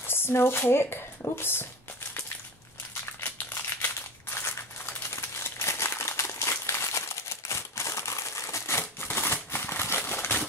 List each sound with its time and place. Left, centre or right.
0.0 s speech: left
3.5 s crumpling: left